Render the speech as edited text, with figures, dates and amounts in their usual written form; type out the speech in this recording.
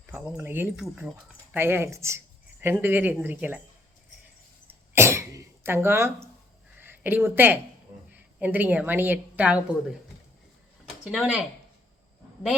அவங்கள எழுப்பி விட்டுருவோம். டயம் ஆயிடுச்சு. ரெண்டு பேரும் எந்திரிக்கலை. தங்கம், எடி முத்தே, எந்திரிங்க. மணி 8 ஆக போகுது. சின்னவனே.